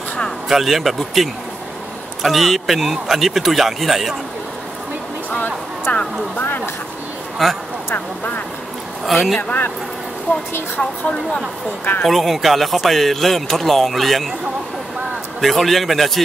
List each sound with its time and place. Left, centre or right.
0.5 s a man's voice: centre
5.9 s a man's voice: left
7.4 s a man's voice: centre
9.0 s a man's voice: centre
9.4 s a man's voice: left
10.8 s speech: left
12.1 s a man's voice: centre
15.4 s a man's voice: centre